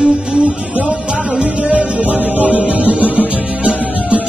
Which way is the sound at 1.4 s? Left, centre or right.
Right.